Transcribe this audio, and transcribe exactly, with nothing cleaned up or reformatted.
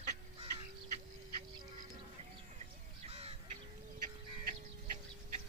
(no speech)